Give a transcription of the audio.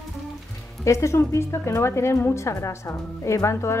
Este es un pisto que no va a tener mucha grasa, van todas